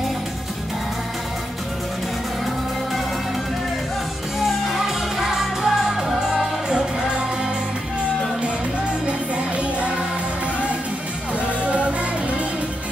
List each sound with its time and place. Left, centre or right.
4.4 s music: centre
9.6 s music: right